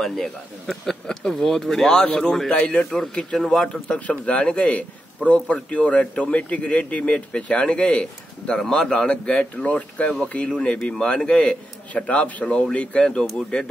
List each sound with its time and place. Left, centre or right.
0.0 s a man's voice: centre
2.5 s a man's voice: left
3.3 s a man's voice: centre
9.0 s a man's voice: left
11.9 s a man's voice: left